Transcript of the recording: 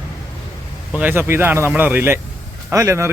അപ്പം ഗൈസ്, അപ്പോൾ ഇതാണ് നമ്മുടെ റിലേ. അതല്ലേ?